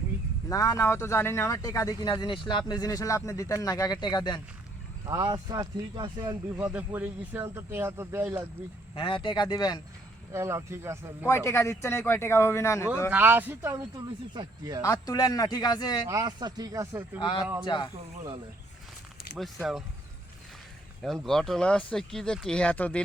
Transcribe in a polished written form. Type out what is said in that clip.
না না, অত জানি না, আমার টেকা দিয়ে কিনা জিনিস হলে আপনি জিনিস হলে আপনি দিতেন না, আগে টেকা দেন। আচ্ছা ঠিক আছে, এখন বিপদে পড়ে গেছে, এখন তো টেহা তো দেয়াই লাগবে। হ্যাঁ, টেকা দিবেন। এলাও, ঠিক আছে। কয় টাকা দিচ্ছেন? এই কয় টাকা হবে না? ও তো ঘাসই তো আমি তুলেছি চারটি। আর তুলেন না, ঠিক আছে? আচ্ছা ঠিক আছে, তুমি যাও, আমি আর আচ্ছা। তুলবো না নে। বুঝছো, এখন ঘটনা হচ্ছে কি যে টেহা তো।